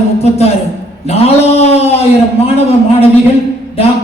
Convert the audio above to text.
36 4000 மாணவ மாணவிகள்.